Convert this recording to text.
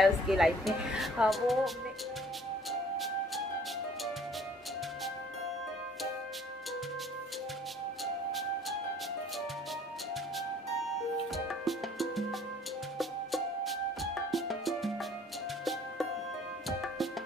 उसके लाइफ में। वो।